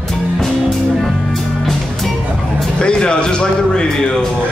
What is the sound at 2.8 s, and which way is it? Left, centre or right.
Music, left.